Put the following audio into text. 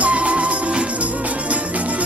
(no speech)